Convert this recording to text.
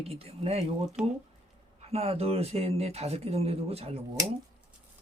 있기 때문에 요것도 하나, 둘, 셋, 넷, 다섯 개 정도 두고 자르고.